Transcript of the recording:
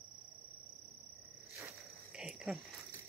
Okay, come on.